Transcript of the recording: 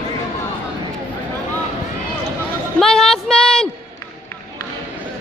Come on, Hoffman!